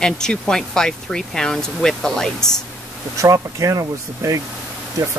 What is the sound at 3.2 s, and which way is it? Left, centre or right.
Speech, right.